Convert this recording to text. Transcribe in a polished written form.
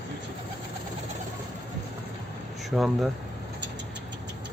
Şu anda.